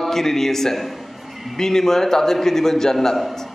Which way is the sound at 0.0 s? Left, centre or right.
Centre.